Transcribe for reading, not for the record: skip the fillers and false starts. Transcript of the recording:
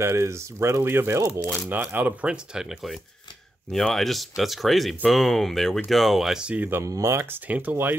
That is readily available and not out of print, technically. You know, that's crazy. Boom, there we go. I see the Mox Tantalite